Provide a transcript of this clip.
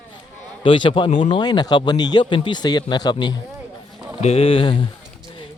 โดยเฉพาะหนูน้อยนะครับ วันนี้เยอะเป็นพิเศษนะครับนี่ เด้อ